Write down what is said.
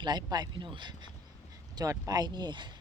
หลายป้ายพี่น้อง จอดป้ายนี่